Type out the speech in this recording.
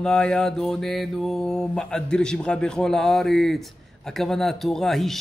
אדוננו, מאדיר שמך בכל הארץ. הכוונה התורה היא.